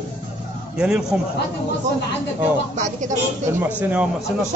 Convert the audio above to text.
يليه الخمخم. بعد كده المحسني. المحسني، هو المحسني.